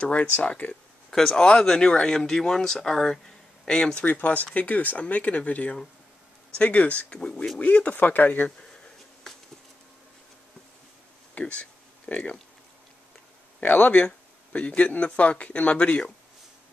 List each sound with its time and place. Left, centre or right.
0.1 s speech: left
1.1 s speech: centre
4.0 s speech: left
7.1 s speech: centre; by 8.5 s left
11.3 s speech: left
13.6 s speech: left